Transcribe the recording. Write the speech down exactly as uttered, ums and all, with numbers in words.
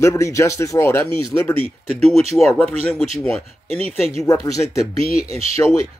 Liberty, justice for all. That means liberty to do what you are, represent what you want. Anything you represent, to be it and show it.